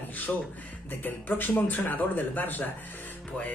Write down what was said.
Avisó de que el próximo entrenador del Barça, pues.